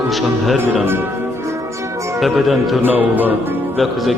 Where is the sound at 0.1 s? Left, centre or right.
Centre.